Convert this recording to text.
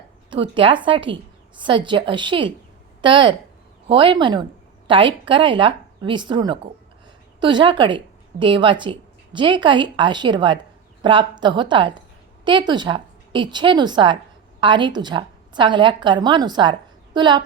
तू त्यासाठी सज्ज असशील तर होय म्हणून टाईप करायला विसरू नको. तुझ्याकडे देवाचे जे काही आशीर्वाद प्राप्त होतात ते तुझ्या इच्छेनुसार आणि तुझ्या चांगल्या कर्मानुसार तुला.